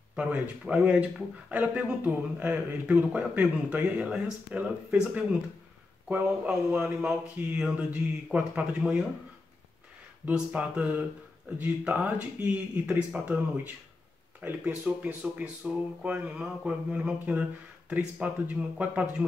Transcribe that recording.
Para o Édipo. Aí o Édipo, aí ela perguntou, ele perguntou qual é a pergunta, e aí ela fez a pergunta. Qual é o animal que anda de quatro patas de manhã, duas patas de tarde e três patas à noite? Aí ele pensou, pensou, pensou, qual é o animal que anda três patas de manhã, quatro patas de manhã,